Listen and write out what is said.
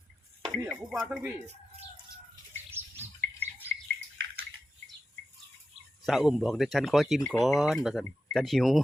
พี่อะผู้บาทั้งพี่ สาวอุ้มบอกเดี๋ยวฉันขอกินก่อนว่าซั่นฉันหิว